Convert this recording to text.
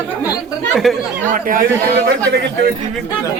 मोठ्या.